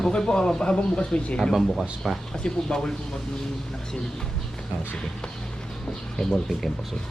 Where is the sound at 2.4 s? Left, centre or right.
Left.